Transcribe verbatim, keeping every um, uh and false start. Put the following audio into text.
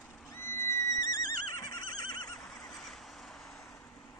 (no speech)